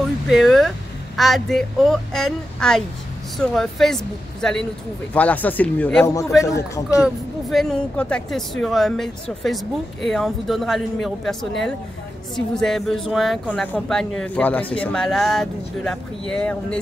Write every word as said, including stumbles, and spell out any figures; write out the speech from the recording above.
U P E A D O N A I. Sur Facebook, vous allez nous trouver. Voilà, ça c'est le mieux. Là, au moins, Et vous pouvez nous, comme ça, vous êtes tranquille. Vous pouvez nous contacter sur, sur Facebook et on vous donnera le numéro personnel si vous avez besoin qu'on accompagne quelqu'un qui est Voilà, ça. malade ou de la prière.